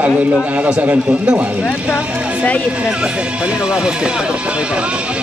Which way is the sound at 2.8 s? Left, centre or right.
Right.